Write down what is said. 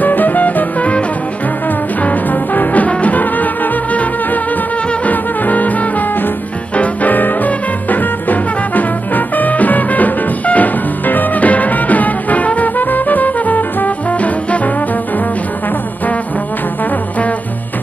(no speech)